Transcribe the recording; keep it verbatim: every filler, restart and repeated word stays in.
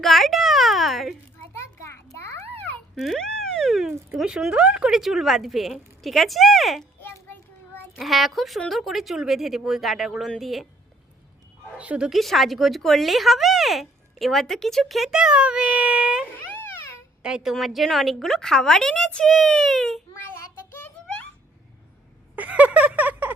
গার্ডার। হুম, তুমি সুন্দর করে চুল বাঁধবে, ঠিক আছে? হ্যাঁ, খুব সুন্দর করে চুল বেঁধে দেবো ওই গার্ডারগুলো দিয়ে। শুধু কি সাজগোজ করলেই হবে? এবার তো কিছু খেতে হবে, তাই তোমার জন্য অনেকগুলো খাবার এনেছি। মালাটা কে দিবে?